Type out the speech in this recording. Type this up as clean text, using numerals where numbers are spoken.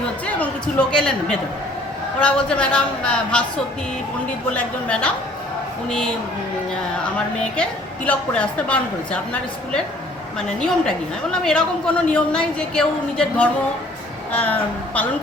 হচ্ছে এবং কিছু লোক এলেন ভেতরে। ওরা বলছে ম্যাডাম, ভাস্বতী পণ্ডিত বলে একজন ম্যাডাম, উনি আমার মেয়েকে তিলক করে আসতে বারণ করেছে, আপনার স্কুলের মানে নিয়মটা কি? আমি বললাম এরকম কোনো নিয়ম নাই যে কেউ নিজের ধর্ম পালন।